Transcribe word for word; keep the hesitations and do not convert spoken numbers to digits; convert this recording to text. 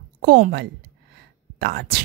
कोमल। ताज।